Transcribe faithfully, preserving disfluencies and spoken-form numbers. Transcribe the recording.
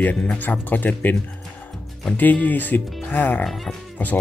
ยญนะครับก็จะเป็น วันที่ ยี่สิบห้าครับพศ.